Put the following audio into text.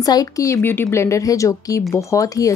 side की ये beauty blender है जो कि बहुत ही